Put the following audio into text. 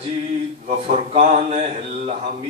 المجيد وفرقانه الحميد.